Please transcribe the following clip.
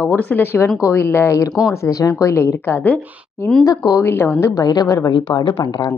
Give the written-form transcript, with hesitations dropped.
ஒரு சில சிவன் கோவிலில் இருக்கும், ஒரு சில சிவன் கோயிலில் இருக்காது. இந்த கோவிலில் வந்து பைரவர் வழிபாடு பண்ணுறாங்க.